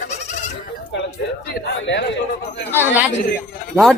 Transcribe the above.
நாட்டு.